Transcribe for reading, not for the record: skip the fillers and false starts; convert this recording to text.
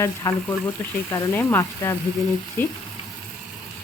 ঝাল করব, তো সেই কারণে মাছটা ভেজে নিচ্ছি।